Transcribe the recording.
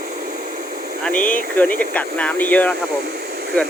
อันนี้เขื่อนนี้จะกักน้ำได้เยอะนะครับผมเขื่อน